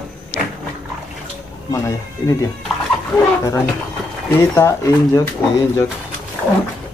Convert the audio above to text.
Mana ya? Ini dia. Caranya. Kita injek-injek.